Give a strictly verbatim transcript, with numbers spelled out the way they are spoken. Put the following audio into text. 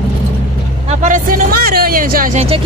Tá parecendo uma aranha já, gente. Aqui.